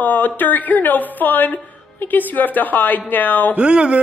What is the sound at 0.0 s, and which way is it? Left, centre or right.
A woman's voice, left.